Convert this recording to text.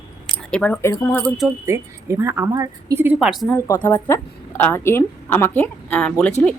এবার এরকমভাবে চলতে এবার আমার কিছু কিছু পার্সোনাল কথাবার্তা এম আমাকে বলেছিল।